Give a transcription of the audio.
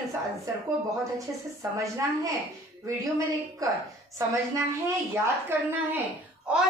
Answer को बहुत अच्छे से समझना है, वीडियो में देखकर समझना है, याद करना है और।